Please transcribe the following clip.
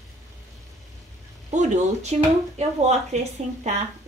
Por último, eu vou acrescentar